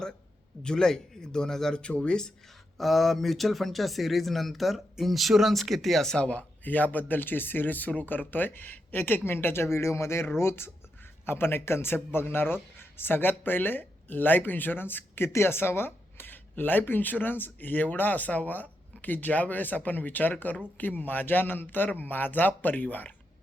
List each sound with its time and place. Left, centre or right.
0.6 s a man's voice: centre
2.7 s speech: centre
6.1 s speech: left
6.7 s speech: left
15.3 s speech: left